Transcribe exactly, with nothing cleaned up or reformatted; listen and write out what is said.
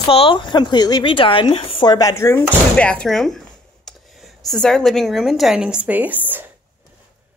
Full, completely redone, four bedroom, two bathroom. This is our living room and dining space.